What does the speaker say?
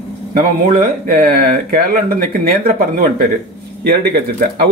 ನಮ್ಮ ಮೂಲ ಕೇರಳ ಉಂಡು ನೆಕ್ ನೇಂದ್ರ ಪರಂದು ಪನ್ಪೇರು ಎರಡು ಗಜ್ಜದ. ಅವು.